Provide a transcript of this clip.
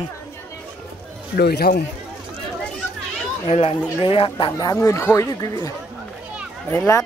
Đồi thông. Đây là những cái tảng đá nguyên khối đấy quý vị. Đấy, lát.